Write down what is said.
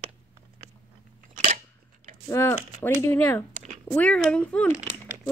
Well, what are you doing now? We're having fun.